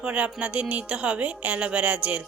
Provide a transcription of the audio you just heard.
পরে আপনাদের নিতে হবে aloe vera gel.